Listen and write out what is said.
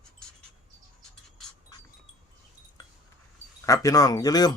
ครับพี่น้องอย่าลืม